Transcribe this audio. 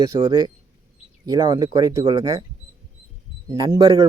பேசுவது இதெல்லாம் வந்து குறைத்து கொள்ளுங்கள். நண்பர்கள்.